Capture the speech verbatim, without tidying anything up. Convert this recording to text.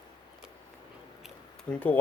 Into.